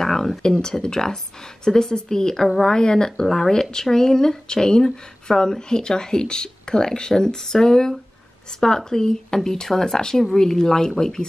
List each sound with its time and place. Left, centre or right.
0.0 s speech: centre
2.8 s speech: centre